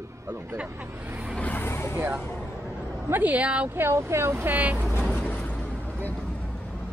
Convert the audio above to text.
粉紅色啊，OK 啊。乜嘢啊？OK。 OK。